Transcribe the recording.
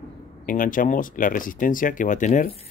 Enganchamos la resistencia que va a tener.